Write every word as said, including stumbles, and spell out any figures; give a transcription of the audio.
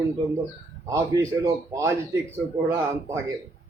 ఉంటుందో ఆఫీసులో పాలిటిక్స్ కూడా అంతాగే.